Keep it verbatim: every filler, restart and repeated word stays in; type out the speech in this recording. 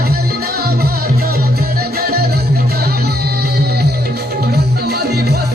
हरिनामाचा घड घड रथ चाले. रथामध्ये.